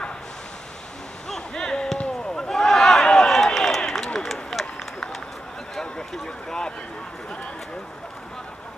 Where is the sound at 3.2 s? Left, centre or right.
Centre.